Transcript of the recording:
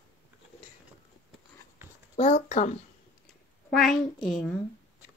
Welcome. 欢迎。